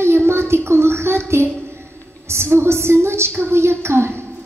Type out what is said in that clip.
Мати коло хати свого синочка вояка.